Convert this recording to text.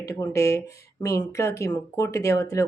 పెట్టుకుంటే మీ ఇంట్లోకి ముక్కోటి దేవతలు.